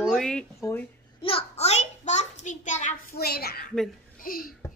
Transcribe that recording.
Hoy. No, hoy vas a limpiar afuera. Ven.